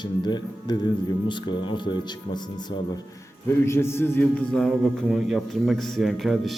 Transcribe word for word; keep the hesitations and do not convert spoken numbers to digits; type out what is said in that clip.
De dediğiniz gibi muskaların ortaya çıkmasını sağlar. Ve ücretsiz yıldızname bakımı yaptırmak isteyen kardeşler.